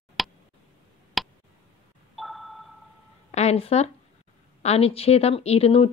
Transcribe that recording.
Answer അനുച്ഛേദം 200.